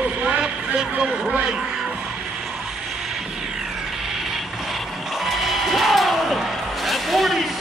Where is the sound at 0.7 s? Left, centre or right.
Centre.